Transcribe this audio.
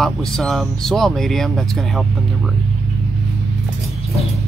With some soil medium that's going to help them to root.